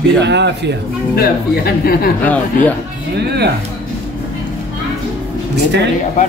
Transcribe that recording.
Bil afiyah. Afiah. Iya. Itu apa?